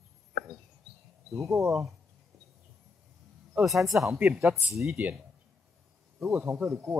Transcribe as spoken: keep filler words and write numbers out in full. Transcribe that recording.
只不过二三四好像变比较直一点。如果从这里过。